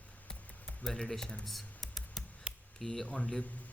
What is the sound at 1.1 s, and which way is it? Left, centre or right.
Speech, centre.